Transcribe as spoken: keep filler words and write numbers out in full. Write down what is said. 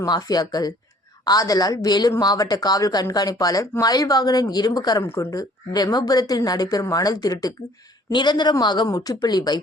மாஃபியாக்கள். ஆதலால் வேலூர் மாவட்ட காவல் கண்காணிப்பாளர் மயில்வாகனன் இரும்பு கரம் கொண்டு பிரம்மபுரத்தில் நடைபெறும் மணல் திருட்டுக்கு நிரந்தரமாக முற்றுப்புள்ளி.